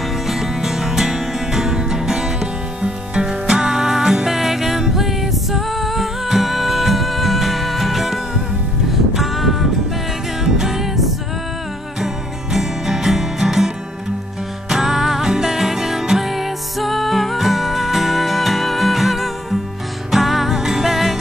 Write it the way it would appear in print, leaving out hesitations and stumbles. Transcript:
I'm begging, please, sir. I'm begging, please, sir. I'm begging, please, sir. I'm begging.